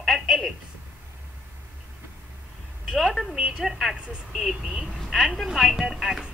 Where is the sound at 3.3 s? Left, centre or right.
Centre.